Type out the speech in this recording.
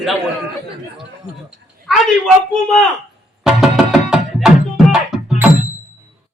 தான் ஒத்துக்கும். அடி ஒப்புமா? ஒப்புமா?